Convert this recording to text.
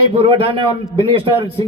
પુરવઠાના મિનિસ્ટર.